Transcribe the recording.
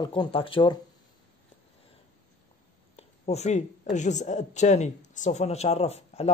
الكونتاكتور. وفي الجزء الثاني سوف نتعرف على.